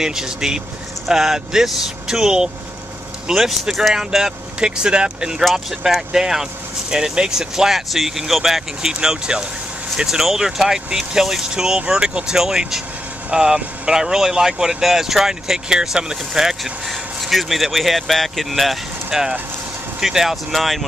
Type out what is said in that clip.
Inches deep. This tool lifts the ground up, picks it up, and drops it back down, and it makes it flat so you can go back and keep no-tilling. It's an older type deep tillage tool, vertical tillage, but I really like what it does, trying to take care of some of the compaction, excuse me, that we had back in 2009.